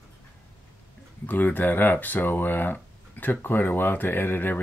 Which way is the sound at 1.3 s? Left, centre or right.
Left.